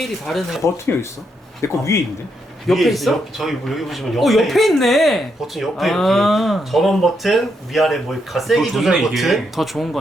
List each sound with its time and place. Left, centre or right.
0.0 s speech: centre
0.9 s speech: left
1.6 s a man's voice: left
2.6 s speech: centre